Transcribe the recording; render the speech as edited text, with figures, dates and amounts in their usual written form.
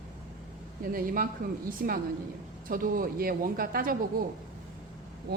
얘는 이만큼 20만 원이에요. 저도 얘 원가 따져보고.